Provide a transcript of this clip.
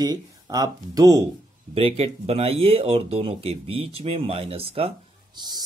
आप दो ब्रैकेट बनाइए और दोनों के बीच में माइनस का।